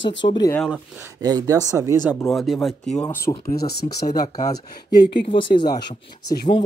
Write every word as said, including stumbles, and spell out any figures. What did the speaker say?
Sobre ela. É, e dessa vez a brother vai ter uma surpresa assim que sair da casa. E aí, o que que vocês acham? Vocês vão